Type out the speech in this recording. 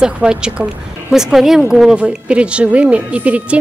Захватчикам. Мы склоняем головы перед живыми и перед теми,